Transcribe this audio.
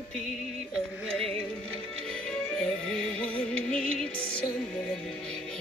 Be away. Everyone needs someone.